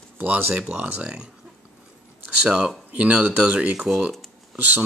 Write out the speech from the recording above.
Blase, blase. So you know that those are equal.